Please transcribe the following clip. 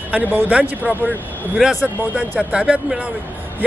आणि बौद्धांची प्रॉपर्टी, विरासत बौद्धांच्या ताब्यात मिळावी.